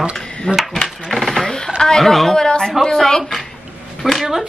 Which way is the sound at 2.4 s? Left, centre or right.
Centre.